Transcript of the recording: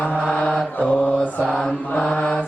หะโต สัมมา